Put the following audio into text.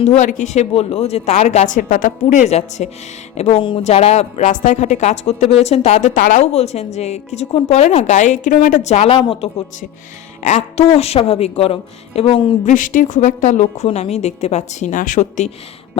আর কি, সে বলল যে তার গাছের পাতা পুড়ে যাচ্ছে এবং যারা রাস্তায় ঘাটে কাজ করতে বেরোচ্ছেন তারাও বলছেন যে কিছুক্ষণ পরে না গায়ে কীরকম একটা জ্বালা মতো করছে, এত অস্বাভাবিক গরম। এবং বৃষ্টির খুব একটা লক্ষণ আমি দেখতে পাচ্ছি না সত্যি।